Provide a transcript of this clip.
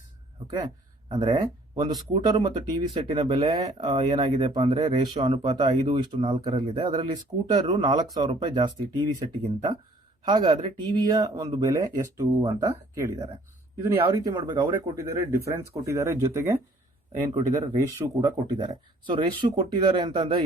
Okay, ಅಂದರೆ ಒಂದು scooter ಮತ್ತು ಟಿವಿ ಸೆಟ್ಟಿನ ಬೆಲೆ ಏನಾಗಿದೆಪ್ಪ ಅಂದರೆ ರೇಷಿಯೋ ಅನುಪಾತ 5:4ರಲ್ಲಿದೆ. ಅದರಲ್ಲಿ ಸ್ಕೂಟರು 4,000 ರೂಪಾಯಿ ಜಾಸ್ತಿ ಟಿವಿ ಸೆಟ್ಟಿಗಿಂತ. ಹಾಗಾದರೆ ಟಿವಿಯ ಒಂದು ಬೆಲೆ ಎಷ್ಟು ಅಂತ ಕೇಳಿದ್ದಾರೆ. ಇದನ್ನು ಯಾವ ರೀತಿ ಮಾಡಬೇಕು? ಅವರೇ ಕೊಟ್ಟಿದ್ದಾರೆ, ಡಿಫರೆನ್ಸ್ ಕೊಟ್ಟಿದ್ದಾರೆ, ಜೊತೆಗೆ ಏನು ಕೊಟ್ಟಿದ್ದಾರೆ? ರೇಷಿಯೋ ಕೂಡ ಕೊಟ್ಟಿದ್ದಾರೆ. ಸೊ ರೇಷಿಯೋ ಕೊಟ್ಟಿದ್ದಾರೆ ಅಂತಂದ್ರೆ.